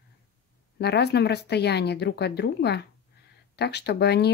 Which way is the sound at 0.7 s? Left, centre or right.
Left.